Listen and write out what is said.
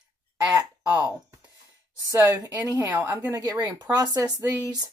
at all. So anyhow, I'm going to get ready and process these.